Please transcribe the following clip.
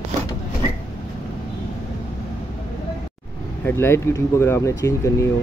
Headlight की tube अगर आपने चेंज करनी हो।